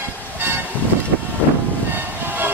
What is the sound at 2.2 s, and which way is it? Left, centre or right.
Train, right.